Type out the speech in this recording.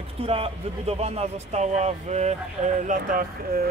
Która wybudowana została w latach